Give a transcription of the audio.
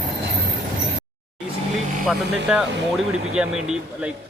Basically Pathanamthitta മോടി പിടിപ്പിക്കാൻ വേണ്ടി like.